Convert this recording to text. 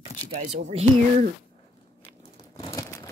Put you guys over here.